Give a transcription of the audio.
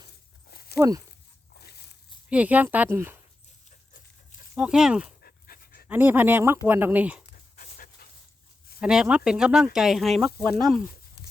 พุ่น พี่เครื่องตัด หกแห้ง อันนี้แผนกมักกวนดอกนี่ แผนกมาเป็นกำลังใจให้มักกวนน้ำ